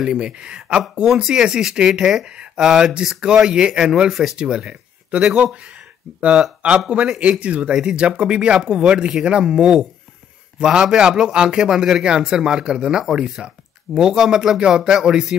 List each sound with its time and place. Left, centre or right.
0.0 s speech: centre